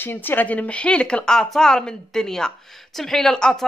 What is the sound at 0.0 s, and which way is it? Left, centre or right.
Speech, left.